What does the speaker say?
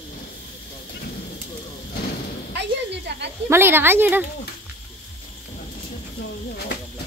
Mà lì là cái gì đâu.